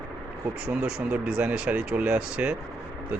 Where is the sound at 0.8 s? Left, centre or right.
Centre.